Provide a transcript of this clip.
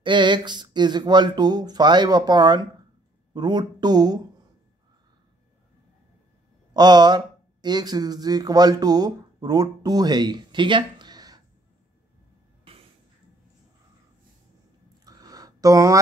X is equal to 5 upon √2 और x is equal to √2 है ही, ठीक है। तो हमारे।